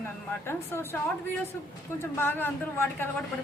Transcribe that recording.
అనమాట. So short videos కొంచెం బాగా అందరూ వాటికి అలవాటు పడి.